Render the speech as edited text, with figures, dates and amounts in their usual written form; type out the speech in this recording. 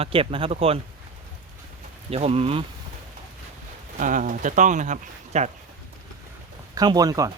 มาเก็บนะครับทุกคน เดี๋ยวผม จะต้องนะครับ จัด ข้างบนก่อน